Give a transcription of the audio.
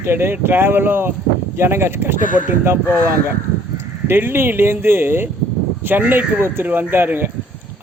ட்ராவலும் ஜனங்க கஷ்டப்பட்டுன்னு தான் போவாங்க. டெல்லியிலேருந்து சென்னைக்கு ஒருத்தர் வந்தாருங்க.